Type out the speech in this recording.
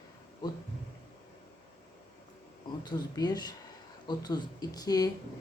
31, 32.